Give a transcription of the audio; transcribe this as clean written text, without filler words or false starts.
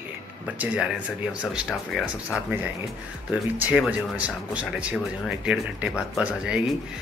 बच्चे जा रहे हैं सभी, हम सब स्टाफ वगैरह सब साथ में जाएंगे। तो अभी 6 बजे हुए, शाम को 6:30 बजे हुए, 1-1.5 घंटे बाद बस आ जाएगी।